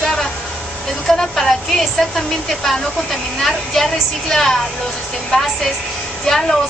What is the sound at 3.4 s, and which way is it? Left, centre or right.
Speech, centre.